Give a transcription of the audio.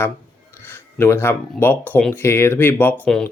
ดูนะครับบล็อกคงเคถ้าพี่บล็อกคง